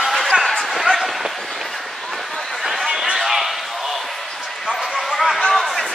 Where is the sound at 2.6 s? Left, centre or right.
Centre.